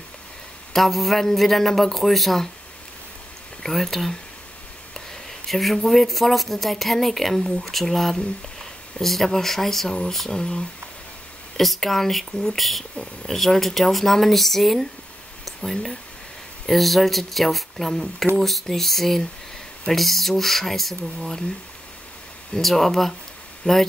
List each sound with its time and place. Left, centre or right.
0.7 s speech: centre
3.6 s speech: centre
5.5 s speech: centre
10.3 s speech: centre
11.5 s speech: centre
12.3 s speech: centre
12.5 s speech: centre
22.6 s speech: centre